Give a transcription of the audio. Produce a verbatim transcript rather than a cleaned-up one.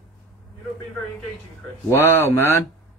You're not being very engaging, Chris. Wow, man.